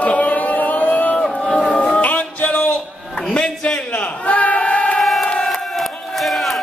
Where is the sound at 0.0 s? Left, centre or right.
Left.